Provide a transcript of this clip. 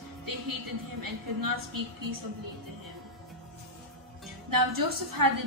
They hated him and could not speak peaceably to him. Now Joseph had a